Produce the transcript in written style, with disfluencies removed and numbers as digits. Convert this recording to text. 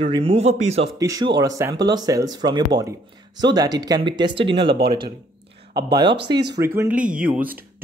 To remove a piece of tissue or a sample of cells from your body so that it can be tested in a laboratory. A biopsy is frequently used.